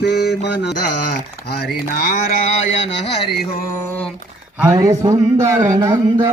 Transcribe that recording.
మనద Hari Narayana Hari Om. Hari Sundara Nanda.